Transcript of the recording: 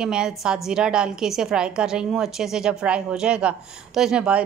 मैं साथ ज़ीरा डाल के इसे फ्राई कर रही हूँ। अच्छे से जब फ्राई हो जाएगा तो इसमें।